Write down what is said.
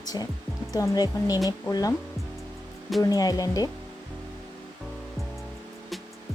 তো আমরা এখন নেমে পড়লাম ব্রুনি আইল্যান্ডে।